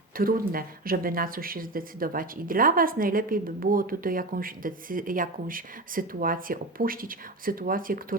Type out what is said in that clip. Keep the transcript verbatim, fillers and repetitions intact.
Trudne, żeby na coś się zdecydować. I dla Was najlepiej by było tutaj jakąś, jakąś sytuację opuścić, sytuację, która